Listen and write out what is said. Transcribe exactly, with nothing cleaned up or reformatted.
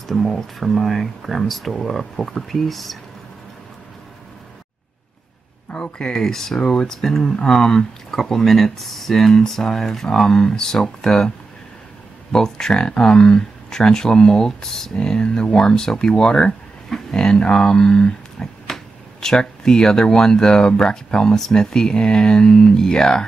The molt for my Grammostola pulchripes. Okay, so it's been um, a couple minutes since I've um, soaked the both um, tarantula molts in the warm soapy water, and um, I checked the other one, the Brachypelma smithi, and yeah,